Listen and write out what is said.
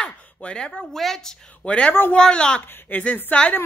Whatever witch, whatever warlock is inside of